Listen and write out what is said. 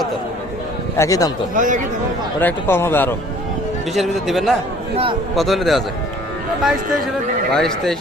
একই দাম তো? ওটা একটু কম হবে আরো। 20-এর ভিতর দিবেন না? কত হলে দেওয়া যায়? 22-23। 22-23।